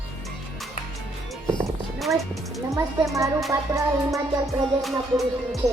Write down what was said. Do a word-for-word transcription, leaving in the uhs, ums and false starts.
નમસ્તે, મારું પાત્ર હિમાચલ પ્રદેશના પુરુષનું છે.